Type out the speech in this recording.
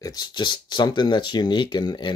It's just something that's unique and